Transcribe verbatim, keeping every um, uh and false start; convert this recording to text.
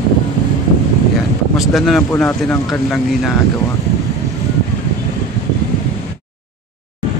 Yan, pagmasdan na lang po natin ang kanilang ginagawa.